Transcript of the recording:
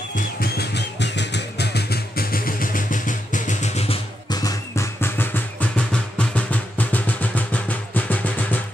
(no speech)